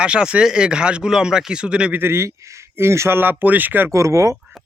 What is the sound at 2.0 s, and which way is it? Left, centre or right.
Speech, right.